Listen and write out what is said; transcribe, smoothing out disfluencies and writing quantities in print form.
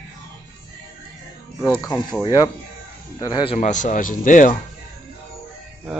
Real comfort. Yep, that has a massage in there.